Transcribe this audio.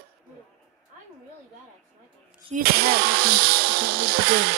I'm really bad at sniping. He's hacked. You can't leave the game.